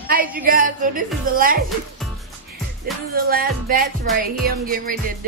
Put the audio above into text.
Alright, you guys, so this is the last batch right here. I'm getting ready to